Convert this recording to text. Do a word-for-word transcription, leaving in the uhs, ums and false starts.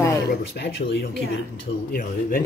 A rubber spatula, you don't keep it until, you know, eventually.